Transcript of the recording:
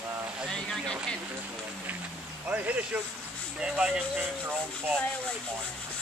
Now you're gonna get hit. All right, hit it, shoot. If anybody gets hit, it's their own fault. Come on.